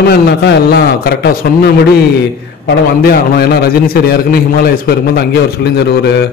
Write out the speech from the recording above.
இல்லைனாக்கா எல்லாம் கரெக்டாக சொன்னபடி படம் வந்தே ஆகணும். ஏன்னா ரஜினி சார் ஏற்கனவே ஹிமாலயஸ் போயிருக்கும்போது அங்கேயே அவர் சொல்லியிருந்தார், ஒரு